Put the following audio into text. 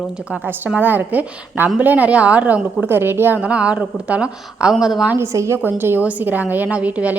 கொஞ்சம் கஷ்டமாக தான் இருக்குது. நம்மளே நிறையா ஆர்டர் அவங்களுக்கு கொடுக்க ரெடியாக இருந்தாலும் ஆர்டர் கொடுத்தாலும் அவங்க அதை வாங்கி செய்ய கொஞ்சம் யோசிக்கிறாங்க. ஏன்னா வீட்டு வேலையும்.